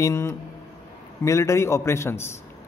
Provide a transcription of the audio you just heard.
In military operations.